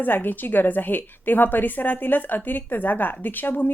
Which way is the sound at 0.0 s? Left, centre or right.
Left.